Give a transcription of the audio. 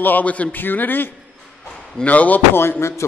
Law with impunity, no appointment to